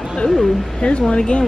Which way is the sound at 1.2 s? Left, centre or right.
Left.